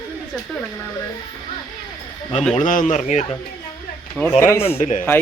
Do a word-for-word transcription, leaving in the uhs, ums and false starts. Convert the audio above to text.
ആ മോളിൽ നിന്ന് ഇറങ്ങി കേട്ടോ. കുറേ എണ്ണം ഉണ്ടല്ലേ?